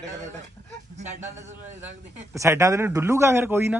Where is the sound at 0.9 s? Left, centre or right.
Centre.